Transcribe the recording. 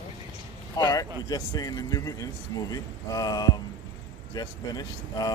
All right, we just seen the New Mutants movie. Just finished.